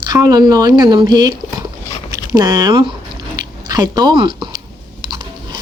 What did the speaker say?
ข้าวร้อนๆกับน้ำพริก น้ำ ไข่ต้ม